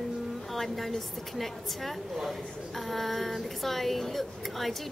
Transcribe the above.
I'm known as the Connector because I do.